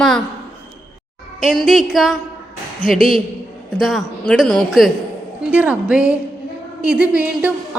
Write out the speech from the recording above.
എന്തേക്കാ? എടി ഇതാ ഇങ്ങോട്ട് നോക്ക്. എന്റെ റബ്ബേ, ഇത് വീണ്ടും.